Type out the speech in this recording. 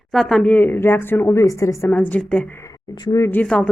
Zaten bir reaksiyon oluyor ister istemez ciltte. Çünkü cilt altında.